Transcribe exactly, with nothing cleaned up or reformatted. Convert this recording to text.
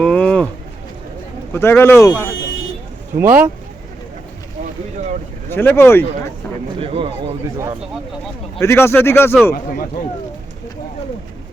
ও কোথায় গেল ঝুমা? ছেলে কই? এদিকে আসো, এদিকে আসো।